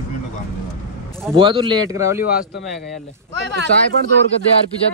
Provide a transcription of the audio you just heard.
बुआ तो लेट करावली वास्तव में गया ले। तो चाय पण तोड़ कर दे यार, पिज्जा।